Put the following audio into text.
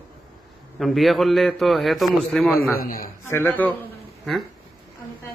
এখন বিয়ে করলে তো হে তো মুসলিম হন না, ছেলে তো, হ্যাঁ। আমি।